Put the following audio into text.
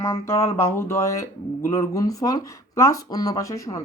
সমান্তরাল বাহুদ্বয়গুলোর গুণফল প্লাস অন্য পাশের সমান্তরাল।